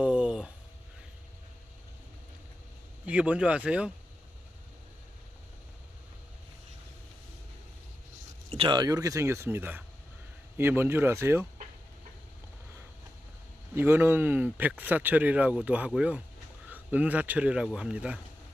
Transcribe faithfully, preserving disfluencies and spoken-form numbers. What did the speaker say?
어, 이게 뭔지 아세요? 자, 요렇게 생겼습니다. 이게 뭔 줄 아세요? 이거는 백사철이라고도 하고요, 은사철이라고 합니다.